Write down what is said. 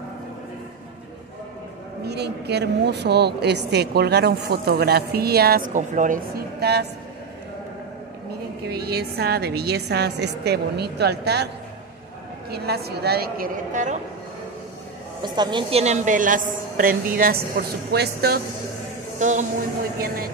Miren qué hermoso, colgaron fotografías con florecitas. Miren qué belleza de bellezas este bonito altar aquí en la ciudad de Querétaro. Pues también tienen velas prendidas, por supuesto. Todo muy, muy bien hecho.